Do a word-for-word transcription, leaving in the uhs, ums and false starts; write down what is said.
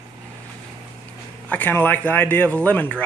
I kind of like the idea of a lemon drop.